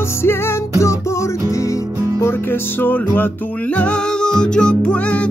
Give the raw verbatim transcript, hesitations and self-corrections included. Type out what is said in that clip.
Siento por ti, porque solo a tu lado yo puedo.